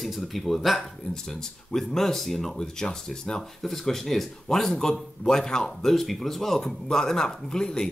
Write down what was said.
To the people of that instance with mercy and not with justice. Now, the first question is, why doesn't God wipe out those people as well, wipe them out completely?